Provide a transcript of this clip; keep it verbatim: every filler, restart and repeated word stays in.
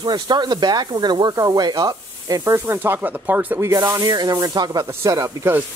We're gonna start in the back and we're gonna work our way up. And first we're gonna talk about the parts that we got on here, and then we're gonna talk about the setup, because